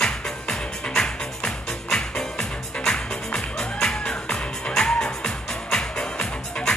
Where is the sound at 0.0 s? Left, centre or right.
Centre.